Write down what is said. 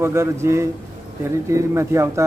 વગર જે ટેરિટરીમાંથી આવતા.